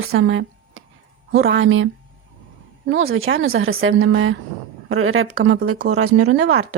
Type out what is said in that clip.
Гурамі. Ну, звичайно, з агресивними рибками великого розміру не варто.